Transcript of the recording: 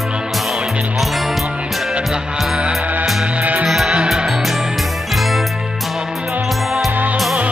នាំឲ្យមានអស់ចិត្តឥតលហា។